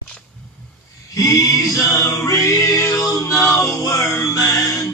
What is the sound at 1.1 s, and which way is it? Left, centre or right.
A capella, left.